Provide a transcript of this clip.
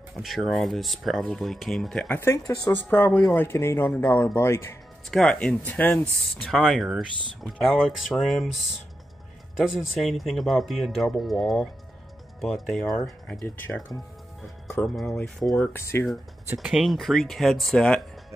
I'm sure all this probably came with it. I think this was probably like an $800 bike. It's got Intense tires with Alex rims. Doesn't say anything about being double wall, but they are. I did check them. Chromoly forks here. It's a Cane Creek headset.